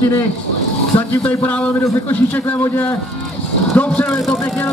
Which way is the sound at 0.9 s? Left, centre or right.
Left.